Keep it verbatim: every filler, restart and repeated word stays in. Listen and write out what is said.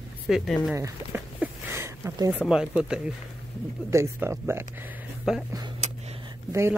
Sitting in there. I think somebody put their they stuff back. But they